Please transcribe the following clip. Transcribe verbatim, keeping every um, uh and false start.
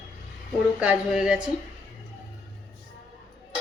ওরও কাজ হয়ে গেছে।